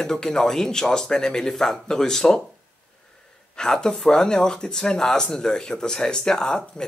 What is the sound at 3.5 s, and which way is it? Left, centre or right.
Speech, centre.